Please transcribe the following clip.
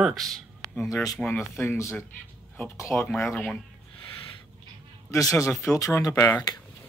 Works. And there's one of the things that helped clog my other one. This has a filter on the back.